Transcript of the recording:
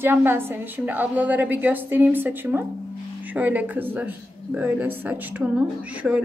Ben seni şimdi ablalara bir göstereyim saçımı. Şöyle kızlar. Böyle saç tonu şöyle.